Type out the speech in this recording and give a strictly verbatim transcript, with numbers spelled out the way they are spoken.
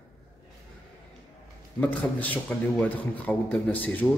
مدخل للشقة اللي هو دخل نلقاو قدامنا ال séjour.